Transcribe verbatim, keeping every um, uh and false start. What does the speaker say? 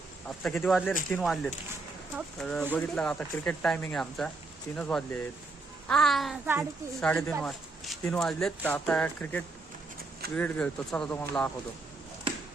आत्ता किती वाजले रे? तीन वाजलेत. तर बघितलं का, आता क्रिकेट टायमिंग आहे आमचा. तीनच वाजले. साडेतीन. साडेतीन वाज तीन वाजलेत. तर आता क्रिकेट क्रिकेट खेळतो. चला, तुम्हाला दाखवतो.